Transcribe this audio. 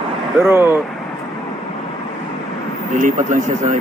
Pero Lilipat lang siya sa